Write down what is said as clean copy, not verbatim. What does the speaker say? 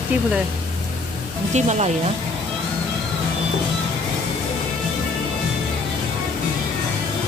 จิ้มเลย น้ำจิ้มอร่อยนะ